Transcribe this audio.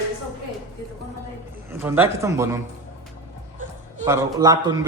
सोपे आहे, ते तर कोणाला येत नाही. पण दाखवतो ना बनवून, फार लाटून.